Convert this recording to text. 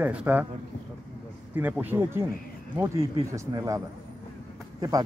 1977, την εποχή εκείνη, με ό,τι υπήρχε στην Ελλάδα. Και